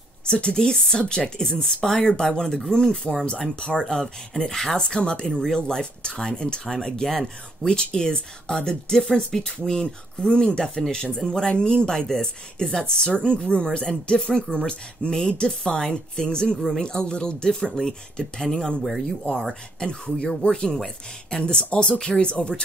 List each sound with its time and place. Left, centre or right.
0.3 s speech: left
16.5 s speech: centre
16.8 s speech: left
18.8 s speech: centre
19.8 s speech: left